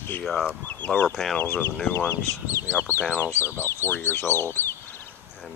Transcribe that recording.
The lower panels are the new ones. The upper panels are about 4 years old. And